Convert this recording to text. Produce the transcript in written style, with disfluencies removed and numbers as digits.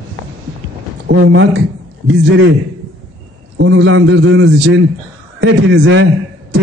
Olmak bizleri onurlandırdığınız için hepinize.